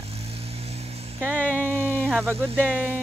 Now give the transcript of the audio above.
Okay, have a good day.